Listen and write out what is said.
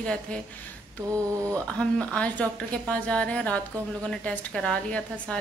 रहे थे, तो हम आज डॉक्टर के पास जा रहे हैं। रात को हम लोगों ने टेस्ट करा लिया था सारे।